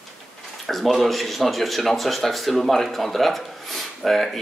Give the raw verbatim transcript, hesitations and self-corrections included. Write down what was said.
Z młodą, śliczną dziewczyną, coś tak w stylu Mary Kondrat.